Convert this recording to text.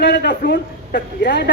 गरज असून तर किरायदार.